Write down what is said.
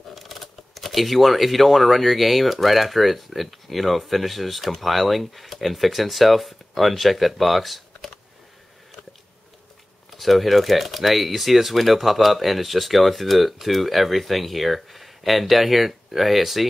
If you don't want to run your game right after it finishes compiling and fixing itself, uncheck that box. So hit OK. Now you see this window pop up, and it's just going through everything here. And down here, right here, see,